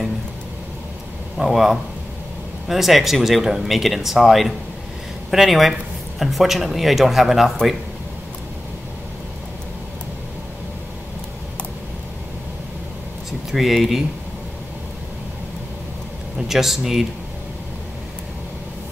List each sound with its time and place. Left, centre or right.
1.4 s speech: centre
13.5 s speech: centre
16.3 s speech: centre